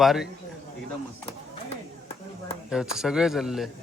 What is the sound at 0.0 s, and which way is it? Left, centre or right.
Speech, centre.